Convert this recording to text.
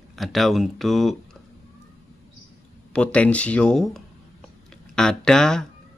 Ada untuk potensio, ada.